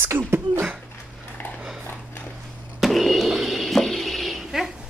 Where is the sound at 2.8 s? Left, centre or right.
Centre.